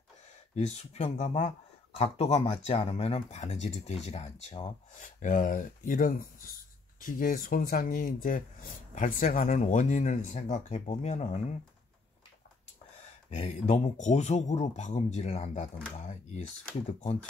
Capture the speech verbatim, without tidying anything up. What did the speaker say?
이 수평가마 각도가 맞지 않으면은 바느질이 되질 않죠. 어, 이런 기계 손상이 이제 발생하는 원인을 생각해 보면은, 예, 너무 고속으로 박음질을 한다던가 이 스피드 컨트롤.